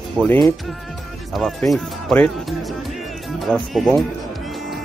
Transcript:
Ficou limpo, tava bem preto, agora ficou bom.